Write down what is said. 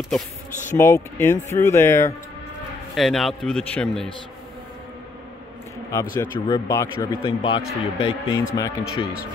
The smoke in through there and out through the chimneys. Obviously, that's your rib box, your everything box for your baked beans, mac and cheese.